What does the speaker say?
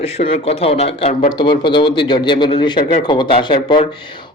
শোনার কথাও না, কারণ বর্তমান প্রধানমন্ত্রী জর্জিয়া মেলোনি সরকার ক্ষমতা আসার পর